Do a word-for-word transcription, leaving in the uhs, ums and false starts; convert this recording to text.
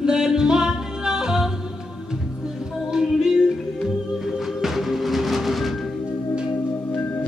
That my love could hold you.